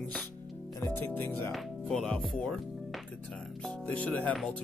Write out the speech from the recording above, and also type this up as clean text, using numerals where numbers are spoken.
And they take things out. Fallout 4, good times. They should have had multiplayer.